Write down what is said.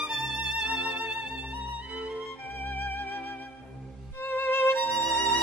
(no speech)